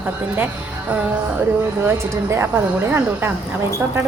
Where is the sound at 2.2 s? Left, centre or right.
Right.